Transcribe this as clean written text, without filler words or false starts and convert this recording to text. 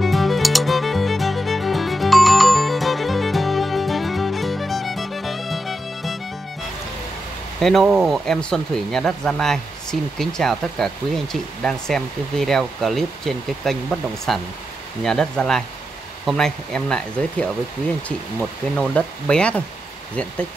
Hello, em Xuân Thủy nhà đất Gia Lai xin kính chào tất cả quý anh chị đang xem cái video clip trên cái kênh bất động sản nhà đất Gia Lai. Hôm nay em lại giới thiệu với quý anh chị một cái lô đất bé thôi, diện tích.